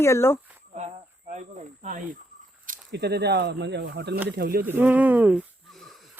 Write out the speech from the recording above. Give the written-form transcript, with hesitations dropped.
Yellow. हा, ही. तिथे ते त्या म्हणजे हॉटेलमध्ये ठेवली होती.